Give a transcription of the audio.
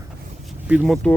Під мотор.